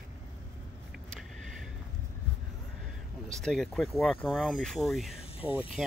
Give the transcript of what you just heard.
We'll just take a quick walk around before we pull the